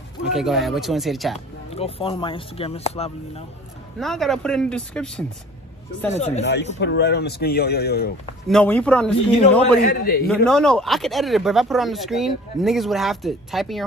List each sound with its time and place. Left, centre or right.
0.2 s speech: centre
1.7 s speech: centre
4.0 s speech: centre
6.1 s speech: left
6.4 s speech: left
8.5 s speech: centre
9.8 s speech: left
10.2 s speech: centre